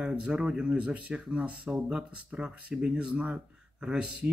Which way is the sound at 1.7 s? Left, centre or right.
Centre.